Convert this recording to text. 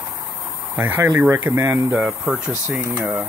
I highly recommend purchasing